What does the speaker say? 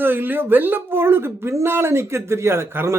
இல்லையோ, வெளில போறவனுக்கு பின்னால நிக்க தெரியாத கர்ம.